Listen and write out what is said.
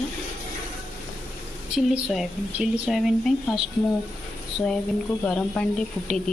Chilli soybean. Chilli soybean ପାଇଁ first ମୁଁ ସୋୟାବିନ୍କୁ ଗରମ ପାଣିରେ ଫୁଟେଇ।